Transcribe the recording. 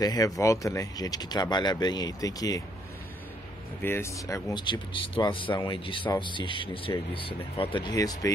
Até revolta, né? Gente que trabalha bem aí tem que ver alguns tipos de situação aí de salsicha em serviço, né? Falta de respeito.